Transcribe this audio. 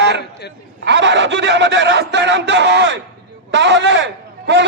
আবারও যদি আমাদের রাস্তায় নামতে হয় তাহলে।